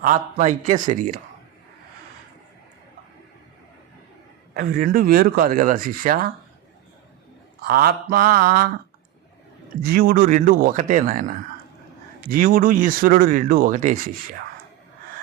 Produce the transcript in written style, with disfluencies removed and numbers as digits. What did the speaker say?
ఆత్మైక్య శరీరం. అవి రెండు వేరు కాదు కదా శిష్య. ఆత్మ జీవుడు రెండు ఒకటే నాయన. జీవుడు ఈశ్వరుడు రెండు ఒకటే శిష్య.